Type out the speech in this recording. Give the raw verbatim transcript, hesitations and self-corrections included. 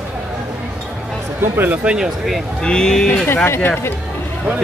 Se cumplen los sueños aquí. Sí, gracias.